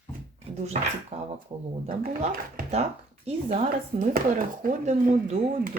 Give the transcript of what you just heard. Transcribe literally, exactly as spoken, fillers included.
Дуже цікава колода була. Так, і зараз ми переходимо до.